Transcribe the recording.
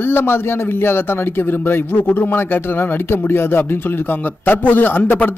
நல்ல மாதிரியான வில்லியாகத்தான் நடிக்க விரும்புகிறேன், இவ்வளவு கொடூரமான கேரக்டர் நடிக்க முடியாது அப்படின்னு சொல்லியிருக்காங்க. தற்போது அந்த படத்தில்